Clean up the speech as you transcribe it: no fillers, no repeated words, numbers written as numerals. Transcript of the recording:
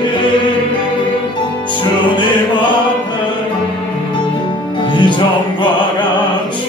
주님 앞에 이전과 같이.